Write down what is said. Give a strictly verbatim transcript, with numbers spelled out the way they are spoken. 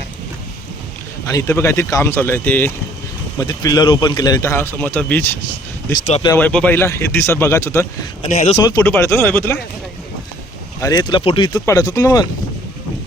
आणि इथं पण काहीतरी काम चालू आहे, ते मध्ये पिल्लर ओपन केलं आहे. तर हा समोरचा बीच दिसतो आपल्या वैभव. हे दिसत बघायचं होतं आणि ह्याच्यासमोर फोटो पाडायचा ना वैभव तुला. अरे, तुला फोटो इथंच पाडायचं होतं ना मग.